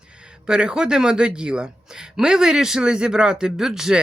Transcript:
Переходимо до діла. Ми вирішили зібрати бюджет.